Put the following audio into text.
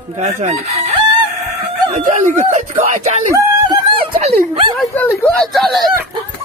Gachali. Gachali, gachali, gachali, gachali, gachali.